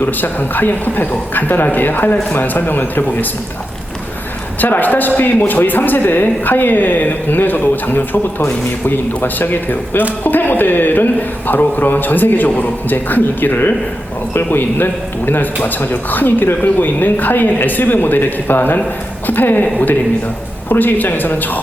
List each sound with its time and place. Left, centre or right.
0.0 s a man's voice: left
4.6 s a man's voice: left